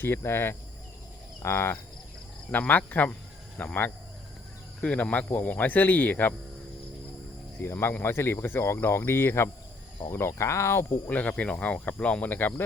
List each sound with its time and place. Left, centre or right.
0.0 s speech: left
2.5 s speech: left
7.6 s speech: left
11.1 s speech: left